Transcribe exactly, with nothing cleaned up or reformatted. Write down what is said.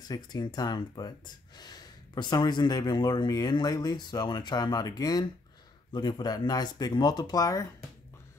sixteen times, but for some reason they've been luring me in lately, so I wanna try them out again. Looking for that nice big multiplier.